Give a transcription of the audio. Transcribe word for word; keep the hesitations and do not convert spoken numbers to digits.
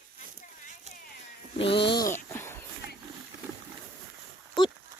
นี่ อุ๊ย